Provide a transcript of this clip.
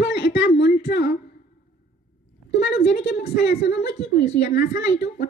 হ'ল এটা মন্ত্ৰ। তোমালোক যেনেকে মোক চাই আছা ন, মই কি কৰি আছো ইয়াত? নাচা নাইতো।